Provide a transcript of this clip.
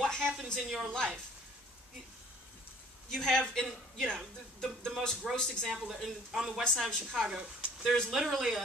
What happens in your life? You have, in, you know, the most gross example on the west side of Chicago, there's literally